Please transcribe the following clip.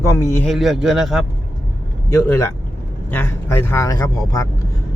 ก็มีให้เลือกเยอะนะครับ เยอะเลยล่ะ นะปลายทางนะครับหอพัก